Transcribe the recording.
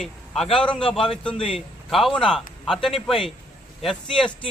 అగౌరవంగా భావిస్తుంది. కావున అతనిపై SC/ST.